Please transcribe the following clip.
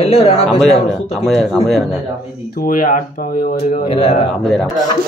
அமைதியா இருங்க, அமைதியா இருங்க, அமைதியா இருங்க. தூய ஆத்மாவே வருக வருக. அமைதியா.